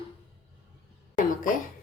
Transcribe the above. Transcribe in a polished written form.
നമുക്ക്.